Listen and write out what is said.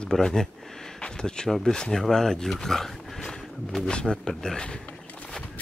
Zbraně, stačila by sněhová nadílka a byli bychom v prdeli.